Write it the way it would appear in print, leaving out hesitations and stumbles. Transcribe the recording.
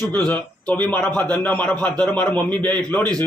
ચૂક્યો છે, તો બી મારા ફાધર, મારા મમ્મી બે એકલો છે.